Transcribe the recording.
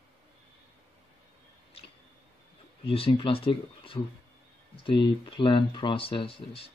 Using plastic to the plant processes.